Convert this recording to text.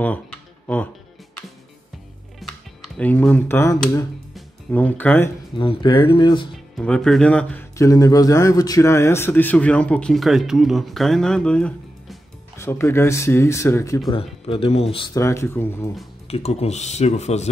Ó, ó. É imantado, né? Não cai, não perde mesmo. Não vai perder nada. Aquele negócio de, ah, eu vou tirar essa, daí se eu virar um pouquinho cai tudo, ó. Cai nada aí, ó. Só pegar esse Acer aqui pra demonstrar aqui o que eu consigo fazer.